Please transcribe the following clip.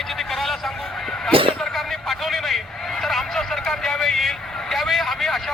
ती करायला सांगू. राज्य सरकारने पाठवली नाही तर आमचं सरकार ज्यावेळी येईल त्यावेळी आम्ही अशा.